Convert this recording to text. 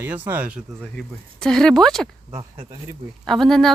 Я знаю, что это за грибы. Це грибочок? Да, это грибы. А вони не